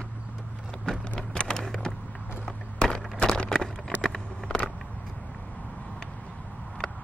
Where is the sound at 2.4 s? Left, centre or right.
Centre.